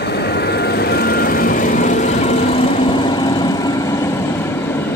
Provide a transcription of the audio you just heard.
(no speech)